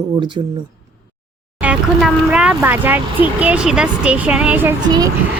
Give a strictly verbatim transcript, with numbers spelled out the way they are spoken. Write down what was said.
ওর জন্য। এখন আমরা বাজার থেকে সিধা স্টেশনে এসেছি।